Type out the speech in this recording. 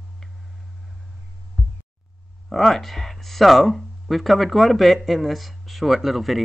Alright, so we've covered quite a bit in this short little video.